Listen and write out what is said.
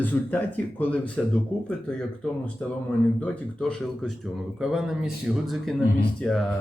Результаті, коли все докупи, то як в тому старому анекдоті, хто шил костюм. Рукава на місці, гудзики на місці, а